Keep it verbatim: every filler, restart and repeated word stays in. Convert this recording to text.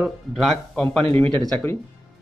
Drug company লিমিটেডে চাকরি।